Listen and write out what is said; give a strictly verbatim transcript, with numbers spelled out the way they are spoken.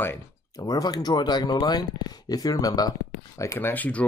And wherever I can draw a diagonal line, if you remember, I can actually draw